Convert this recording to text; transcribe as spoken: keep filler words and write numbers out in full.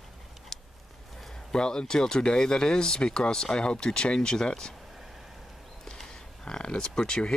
Well, until today that is, because I hope to change that. Uh, let's put you here.